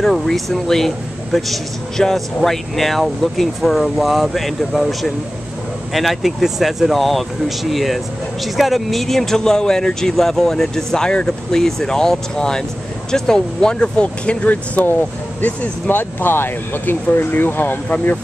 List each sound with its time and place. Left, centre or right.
0.0 s speech: centre
5.9 s speech: centre; by 14.5 s left
14.5 s speech: left